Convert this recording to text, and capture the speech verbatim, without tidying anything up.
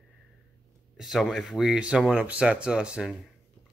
Some if we someone upsets us and